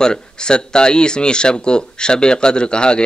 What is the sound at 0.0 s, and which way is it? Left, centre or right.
Speech, left.